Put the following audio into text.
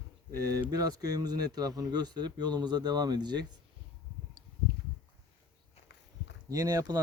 Biraz köyümüzün etrafını gösterip yolumuza devam edeceğiz. Yeni yapılan